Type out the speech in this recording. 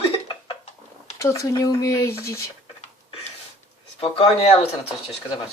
To tu nie umie jeździć. Spokojnie, ja wrócę na tą ścieżkę, zobacz.